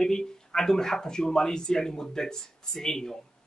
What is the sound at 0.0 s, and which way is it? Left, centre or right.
Speech, centre.